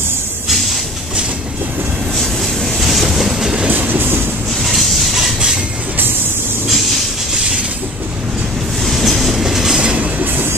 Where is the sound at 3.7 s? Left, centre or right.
Right.